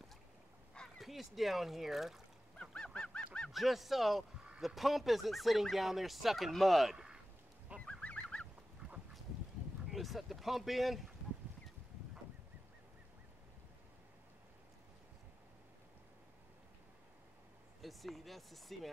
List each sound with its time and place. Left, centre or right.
0.9 s speech: centre
2.6 s goose: centre
3.5 s speech: centre
7.8 s goose: left
9.8 s speech: centre
17.8 s speech: centre